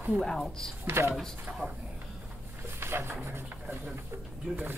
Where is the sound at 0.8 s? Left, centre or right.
Right.